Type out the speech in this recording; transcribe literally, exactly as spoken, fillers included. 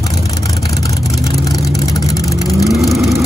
(no speech)